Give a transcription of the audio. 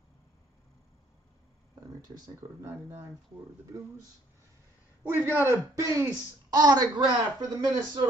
Vladimir Tarasenko of 99 for the Blues. We've got a base autograph for the Minnesota